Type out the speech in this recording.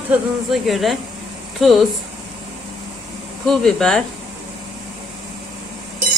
Tadınıza göre tuz, pul biber.